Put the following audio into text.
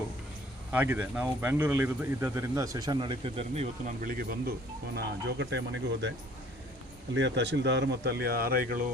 ಆಗಿದೆ. ನಾವು ಬೆಂಗಳೂರಲ್ಲಿ ಇದ್ದದ್ದರಿಂದ, ಸೆಷನ್ ನಡೀತಿದ್ದರಿಂದ ಇವತ್ತು ನಾನು ಬೆಳಿಗ್ಗೆ ಬಂದು ಪುನಃ ಜೋಕಟ್ಟೆಯ ಮನೆಗೆ ಹೋದೆ. ಅಲ್ಲಿಯ ತಹಶೀಲ್ದಾರ್ ಮತ್ತು ಅಲ್ಲಿಯ RIಗಳು.